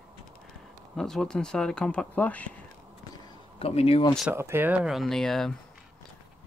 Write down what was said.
That's what's inside a CompactFlash. Got my new one set up here on the.